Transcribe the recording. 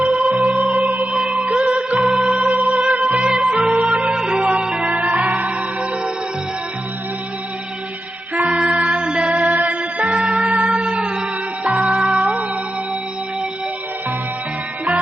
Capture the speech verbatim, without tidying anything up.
คือกูเป็นศูนย์รวมพลัง ห่างเดินตามเตา